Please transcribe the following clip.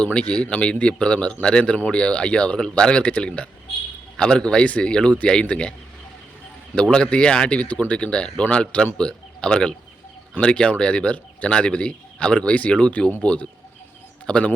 மணிக்கு நம்ம இந்திய பிரதமர் நரேந்திர மோடி ஐயா அவர்கள் வரவேற்க செல்கின்றார். அவருக்கு வயசு 75ங்க. இந்த உலகத்தையே ஆட்டி வைத்துக் கொண்டிருக்கின்ற டொனால்ட் ட்ரம்ப் அவர்கள், அமெரிக்காவுடைய அதிபர், ஜனாதிபதி, அவருக்கு வயசு 79. அப்போ இந்த